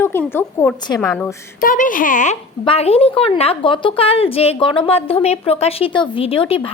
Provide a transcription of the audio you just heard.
কিন্তু করছে মানুষ। তবে হ্যাঁ, বাঘিনী কন্যা গতকাল যে গণমাধ্যমে প্রকাশিত ভিডিওটি